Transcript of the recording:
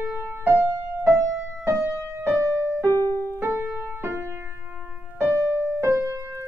(no speech)